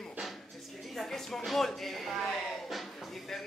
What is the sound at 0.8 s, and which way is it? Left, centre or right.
Speech, centre.